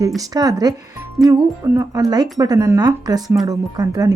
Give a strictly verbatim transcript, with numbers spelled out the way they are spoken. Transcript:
ಇಷ್ಟ ಆದರೆ ನೀವು ಲೈಕ್ ಬಟನನ್ನು ಪ್ರೆಸ್ ಮಾಡೋ ಮುಖಾಂತರ.